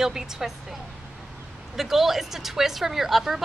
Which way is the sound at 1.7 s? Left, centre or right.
Centre.